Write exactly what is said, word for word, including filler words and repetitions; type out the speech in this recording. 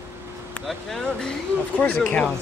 Does that count? Of course it counts.